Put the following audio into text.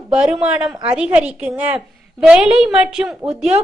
வருமானம் அதிகரிக்குங்க. வேலை மற்றும் உத்தியோக.